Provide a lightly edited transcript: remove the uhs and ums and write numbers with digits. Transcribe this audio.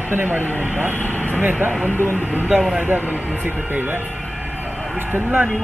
ಕೆತ್ತನೆ ಮಾಡಿರುವಂತಹ ಸಮೇತ ಒಂದು ಬೃಂದಾವನ ಇದೆ, ಅದರಲ್ಲಿ ತುಳಸಿ ಕಟ್ಟೆ ಇದೆ. ಇಷ್ಟೆಲ್ಲ ನೀವು.